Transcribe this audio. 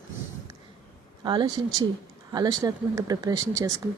ఆలోచించి ఆలోచనాత్మకంగా ప్రిపరేషన్ చేసుకుంటే.